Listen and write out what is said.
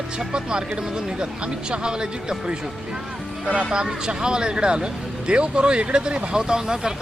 छप्पत मार्केटमधून निघत आम्ही चहावाल्याची टपरी शोधली. तर आता आम्ही चहावाल्या इकडे आलो. देव करो इकडे तरी भावताव न करता.